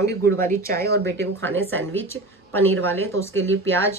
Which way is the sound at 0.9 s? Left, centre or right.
Right.